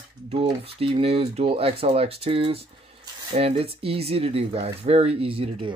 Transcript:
Dual Steve News, dual XLX2s. And it's easy to do, guys. Very easy to do.